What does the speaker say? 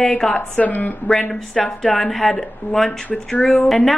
Got some random stuff done, had lunch with Drew, and now